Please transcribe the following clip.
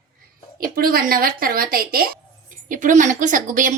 ఇప్పుడు 1 అవర్ తర్వాత అయితే ఇప్పుడు మనకు సగ్గుబియ్యం.